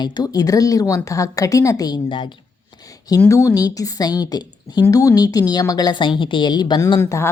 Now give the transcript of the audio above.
ಆಯಿತು, ಇದರಲ್ಲಿರುವಂತಹ ಕಠಿಣತೆಯಿಂದಾಗಿ, ಹಿಂದೂ ನೀತಿ ಸಂಹಿತೆ, ಹಿಂದೂ ನೀತಿ ನಿಯಮಗಳ ಸಂಹಿತೆಯಲ್ಲಿ ಬಂದಂತಹ.